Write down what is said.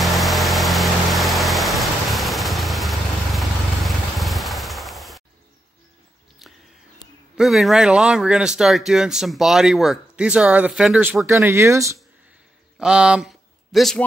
Moving right along, we're going to start doing some body work. These are the fenders we're going to use. This one.